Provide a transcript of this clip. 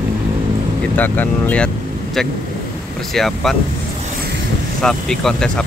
Kita akan lihat cek persiapan sapi kontes.